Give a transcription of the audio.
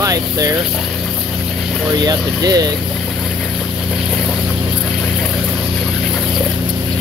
Pipe there where you have to dig.